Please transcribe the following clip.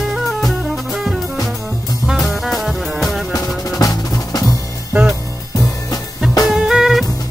(no speech)